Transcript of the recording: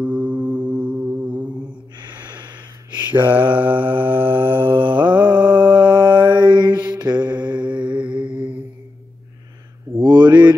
Shall I stay? Would it